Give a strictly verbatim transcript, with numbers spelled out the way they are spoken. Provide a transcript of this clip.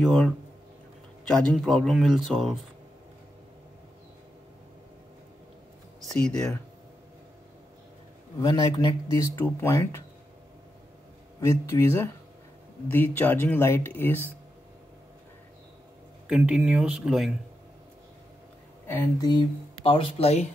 Your charging problem will solve. See there, when I connect these two points with tweezer, the charging light is continuous glowing and the power supply.